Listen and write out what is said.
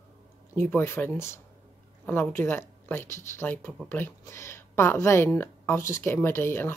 new boyfriends, and I will do that later today probably. But then I was just getting ready and I